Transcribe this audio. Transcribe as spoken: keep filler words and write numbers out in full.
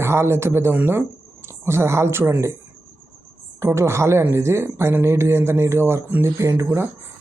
Hall ఎంత పెద్ద ఉందో ఒకసారి హాల్ చూడండి. టోటల్ హాలే అండి ఇది. పైన నీట్గా ఎంత నీట్గా వర్క్ ఉంది, పెయింట్ కూడా.